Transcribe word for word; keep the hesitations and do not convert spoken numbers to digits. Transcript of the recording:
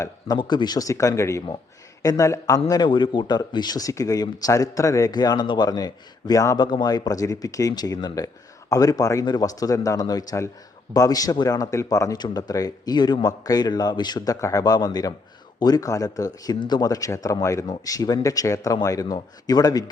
നമുക്ക് വിശ്വസിക്കാൻ കഴിയുമോ? എന്നാൽ അങ്ങനെ ഒരു കൂട്ടർ വിശ്വസിക്കുകയും ചരിത്രരേഖയാണെന്ന് പറഞ്ഞ് വ്യാപകമായി പ്രചരിപ്പിക്കുകയും ചെയ്യുന്നുണ്ട്. അവർ പറയുന്നൊരു വസ്തുത എന്താണെന്ന് വെച്ചാൽ, ഭവിഷ്യപുരാണത്തിൽ പറഞ്ഞിട്ടുണ്ടത്രേ, ഈ ഒരു മക്കയിലുള്ള വിശുദ്ധ കഅബ മന്ദിരം ഒരു കാലത്ത് ഹിന്ദുമത ക്ഷേത്രമായിരുന്നു, ശിവന്റെ ക്ഷേത്രമായിരുന്നു. ഇവിടെ.